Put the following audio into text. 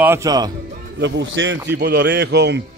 Lepo v senci pod orehom.